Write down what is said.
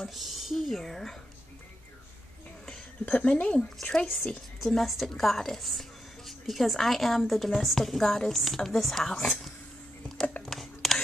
Here and put my name, Tracy, Domestic Goddess, because I am the domestic goddess of this house.